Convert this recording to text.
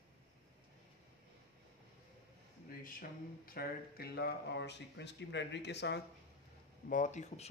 रेशम, थ्रेड, तिल्ला और सीक्वेंस की एम्ब्रॉयडरी के साथ बहुत ही खूबसूरत।